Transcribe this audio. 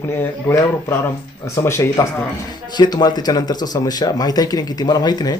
डोळ्यावर प्रारंभ समस्या येत असते, हे तुम्हाला त्याच्यानंतरचं समस्या माहीत आहे की नाही किती मला माहिती नाही.